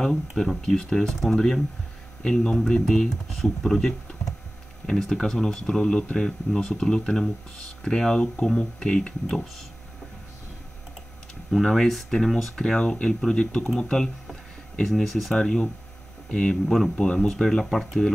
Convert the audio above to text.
Pero aquí ustedes pondrían el nombre de su proyecto. En este caso nosotros lo tenemos creado como Cake 2. Una vez tenemos creado el proyecto como tal, es necesario, bueno, podemos ver la parte de